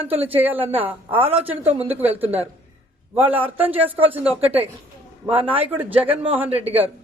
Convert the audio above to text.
చేయాలన్న ఆలోచనతో ముందుకు వెళ్తున్నారు. వాళ్ళు అర్థం చేసుకోవాల్సింది ఒక్కటే, మా నాయకుడు జగన్మోహన్ రెడ్డి గారు.